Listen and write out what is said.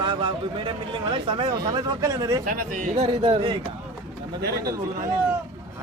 Medium मिलने मला समय समय वक्कल आहे ना रे. इधर इधर. ते का? भरून आणले.